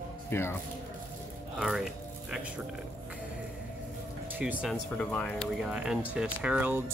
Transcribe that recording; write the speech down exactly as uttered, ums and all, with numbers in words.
Yeah. All right, extra deck. Two cents for Diviner. We got Entis Herald.